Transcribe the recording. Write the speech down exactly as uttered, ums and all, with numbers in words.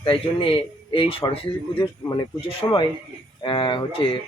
তাই জন্যে এই সরস্বতী পুজোর মানে পুজোর সময় হচ্ছে।